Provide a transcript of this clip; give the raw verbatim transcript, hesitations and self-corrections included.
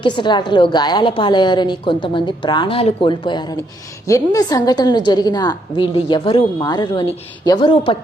తొక్కిసలాటలో గాయాల పాలయ్యారని, కొంతమంది ప్రాణాలు కోల్పోయారని, ఎన్ని సంఘటనలు జరిగినా వీళ్ళు ఎవరూ మారరు అని, ఎవరూ.